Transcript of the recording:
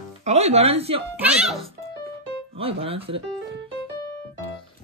青いバラにしよう。青いバラにする。